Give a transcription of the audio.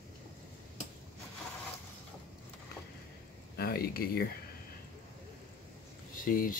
Now you get your seeds.